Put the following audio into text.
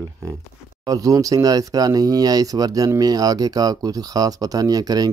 हैं। और zoom signal इसका नहीं है इस वर्जन में, आगे का कुछ ख़ास पता नहीं है करेंगे।